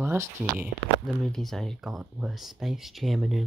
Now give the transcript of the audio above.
Last year, the movies I got were Space Jam: A New